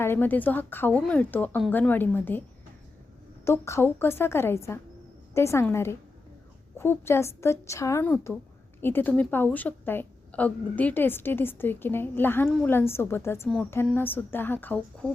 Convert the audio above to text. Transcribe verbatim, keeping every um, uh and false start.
शाळेमध्ये जो हा खाऊ मिळतो अंगणवाडीमध्ये, तो खाऊ कसा करायचा ते सांगणार आहे. खूप जास्त छान होतो. इथे तुम्ही पाहू शकताय, अगदी टेस्टी दिसतोय की नाही. लहान मुलांसोबतच मोठ्यांनासुद्धा हा खाऊ खूप.